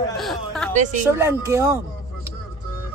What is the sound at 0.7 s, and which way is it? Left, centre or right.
Speech, right.